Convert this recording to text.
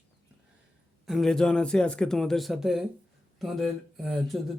আমি রেজওয়ান আছি আজকে তোমাদের সাথে তোমাদের চতুর্থ।